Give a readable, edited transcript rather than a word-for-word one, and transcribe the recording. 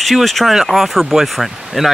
She was trying to off her boyfriend, and I